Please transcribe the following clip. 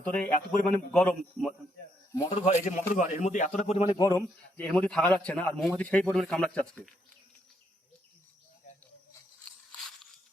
ভেতরে এত পরিমাণে গরম, মোটর ঘর, এই যে মোটর ঘর, এর মধ্যে এতটা পরিমাণে গরম যে এর মধ্যে থাকা যাচ্ছে না। আর মৌমাছি সেই পরিমাণে কামড়াচ্ছে আজকে।